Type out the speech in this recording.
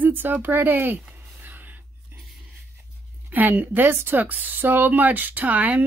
It's so pretty. And this took so much time.